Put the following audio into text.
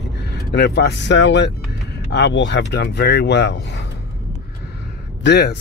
And if I sell it, I will have done very well. This